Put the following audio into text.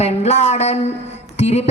పెండ్లాడన్.